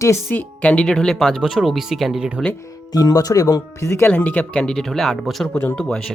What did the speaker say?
SC candidate হলে 5 বছর, OBC candidate হলে 3 বছর এবং physical handicap candidate হলে 8 বছর পর্যন্ত বয়সের।